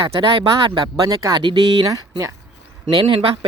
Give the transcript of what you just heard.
อยากจะได้บ้านแบบบรรยากาศดีๆนะเนี่ย เน้นเห็นปะ